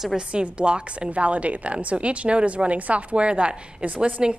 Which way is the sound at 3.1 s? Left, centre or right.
Right.